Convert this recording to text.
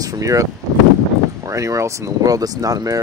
From Europe or anywhere else in the world that's not America.